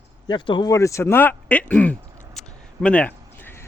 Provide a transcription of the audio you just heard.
Як то говориться, на мене.